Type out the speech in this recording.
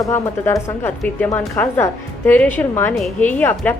मतदारसंघात विद्यमान खासदार धैर्यशील माने हेही आपल्या.